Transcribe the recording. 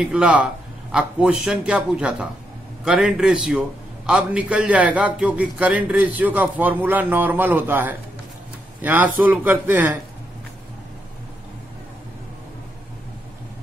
निकला। अब क्वेश्चन क्या पूछा था, करेंट रेशियो। अब निकल जाएगा क्योंकि करेंट रेशियो का फॉर्मूला नॉर्मल होता है। यहां सोल्व करते हैं।